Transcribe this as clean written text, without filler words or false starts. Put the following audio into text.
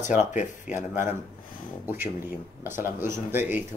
Terapevt, yəni mənim bu kimliyim. Məsələn, özümdə etibar.